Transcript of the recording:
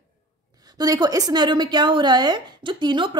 तो देखो इस सिनेरियो में क्या हो रहा है, जो तीनों।